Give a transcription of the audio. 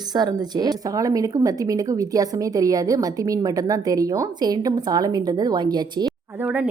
பெருசாக இருந்துச்சு. சால மீனுக்கும் மத்தி மீனுக்கும் வித்தியாசமே தெரியாது. மத்தி மீன் மட்டும்தான் தெரியும். சரின்ட்டு சால மீன் இருந்தது வாங்கியாச்சு. அதோட.